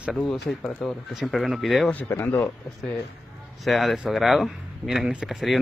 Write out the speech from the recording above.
Saludos ahí para todos los que siempre ven los videos, esperando este sea de su agrado. Miren este caserío.